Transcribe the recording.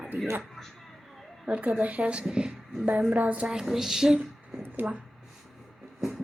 Ya. Arkadaşlar, ben biraz daha yaklaşayım. Tamam.